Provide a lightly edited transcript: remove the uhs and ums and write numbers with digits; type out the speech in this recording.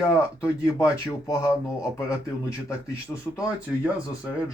Я тоді бачив погану оперативну чи тактичну ситуацію, я зосереджу.